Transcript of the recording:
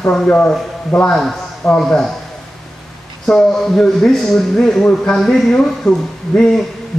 From your blinds, all that. So this can lead you to being.